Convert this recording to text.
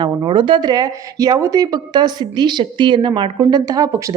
ನಾವು ನೋಡೋದಾದ್ರೆ, ಯಾವುದೇ ಭಕ್ತ ಸಿದ್ಧಿ ಶಕ್ತಿಯನ್ನು ಮಾಡಿಕೊಂಡಂತಹ ಪಕ್ಷದಲ್ಲಿ.